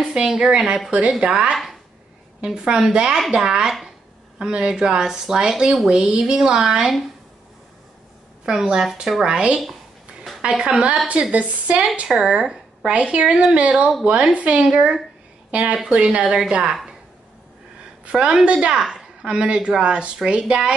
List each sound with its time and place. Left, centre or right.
0.0 s a sound: centre
0.4 s a woman's voice: centre
8.5 s a woman's voice: centre
14.7 s a woman's voice: centre
18.0 s a woman's voice: right